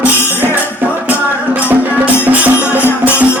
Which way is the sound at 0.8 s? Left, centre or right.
Right.